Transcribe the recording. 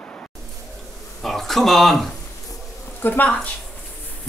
Oh, come on! Good match.